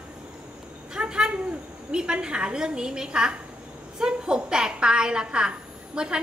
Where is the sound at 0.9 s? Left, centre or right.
Centre.